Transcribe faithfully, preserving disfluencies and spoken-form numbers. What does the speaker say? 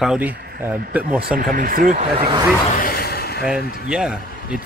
Cloudy, a bit more sun coming through, as you can see. And yeah, it's